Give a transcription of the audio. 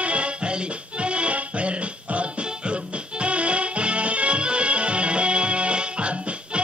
Celi, cir, cod, cug. Cab.